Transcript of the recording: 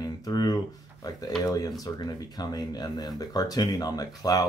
Through, like the aliens are going to be coming, and then the cartooning on the clouds.